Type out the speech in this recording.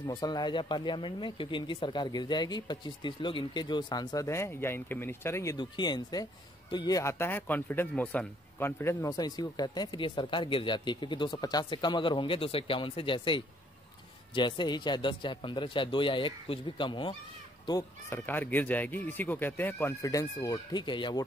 Motion लाया जाए parliament में, क्योंकि इनकी सरकार गिर जाएगी। 25-30 लोग इनके जो सांसद हैं या इनके मिनिस्टर हैं ये दुखी हैं इनसे, तो ये आता है confidence motion. Confidence motion इसी को कहते हैं। फिर ये सरकार गिर जाती है, क्योंकि 250 से कम अगर होंगे, 251 से जैसे ही चाहे 10 चाहे 15 चाहे 2 या 1 कुछ भी कम हो तो सरकार गिर जाएगी। इसी को कहते हैं कॉन्फिडेंस वोट, ठीक है, या वोट।